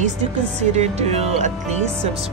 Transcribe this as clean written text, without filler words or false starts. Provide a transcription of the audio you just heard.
Please do consider to at least subscribe.